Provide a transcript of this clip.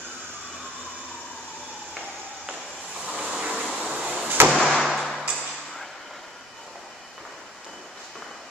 (no speech)